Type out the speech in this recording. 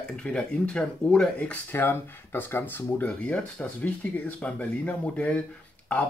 Entweder intern oder extern das Ganze moderiert. Das Wichtige ist beim Berliner Modell,